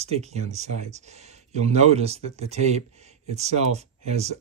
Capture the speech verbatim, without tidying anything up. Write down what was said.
Sticky on the sides. You'll notice that the tape itself has